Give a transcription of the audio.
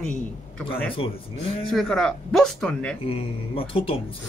ニーとかね。そうですね。それからボストンね。うん、まあトトもそう。